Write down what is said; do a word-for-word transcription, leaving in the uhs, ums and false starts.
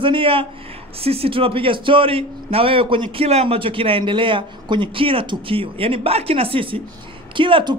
Tanzania. Sisi tunapiga story na wewe kwenye kila ambacho kinaendelea kwenye kila tukio, yaani baki na sisi kila tukio.